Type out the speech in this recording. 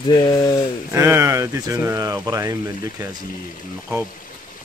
Didun Brahim Lluka zi Nqub.